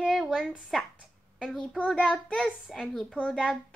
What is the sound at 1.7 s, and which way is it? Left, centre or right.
Child singing, centre.